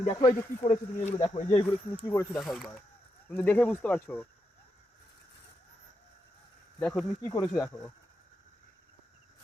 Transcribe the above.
দেখো এই যে কি করেছো তুমি, এগুলো দেখো, এই যে এগুলো তুমি কি করেছো দেখো একবার, তুমি দেখে বুঝতে পারছো। দেখো তুমি কি করেছো দেখো।